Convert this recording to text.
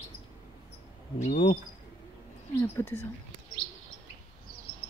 Il est beau. Il a pas des arbres.